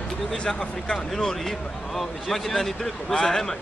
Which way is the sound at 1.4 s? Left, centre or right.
Centre.